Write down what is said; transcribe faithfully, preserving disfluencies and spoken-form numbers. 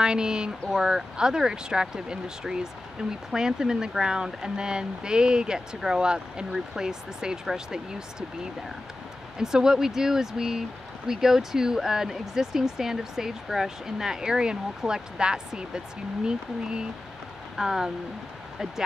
Mining or other extractive industries, and we plant them in the ground, and then they get to grow up and replace the sagebrush that used to be there. And so what we do is we, we go to an existing stand of sagebrush in that area and we'll collect that seed that's uniquely um, adapted.